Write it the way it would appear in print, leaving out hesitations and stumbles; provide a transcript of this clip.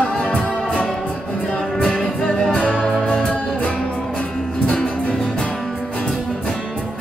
I'm not ready for love.